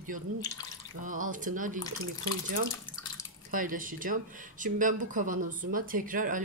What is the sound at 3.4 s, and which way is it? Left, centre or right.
Speech, right.